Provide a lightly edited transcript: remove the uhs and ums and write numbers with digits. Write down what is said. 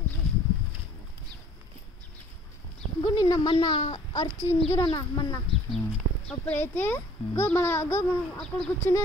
నిన్న మొన్న అరిచింజురన్న మొన్న అప్పుడైతే గో మనం అక్కడ కూర్చుని.